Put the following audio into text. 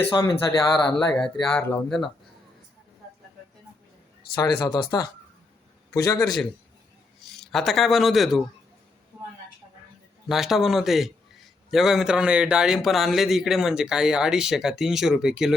स्वामींसाठी हार आणलाय, काहीतरी हार लावून दे ना. 7:30 वाजता पूजा करशील. आता काय बनवते तू? नाश्ता बनवते. हे बघा मित्रांनो, हे डाळिंब पण आणले इकडे, म्हणजे काही 250 का 300 रुपये किलो.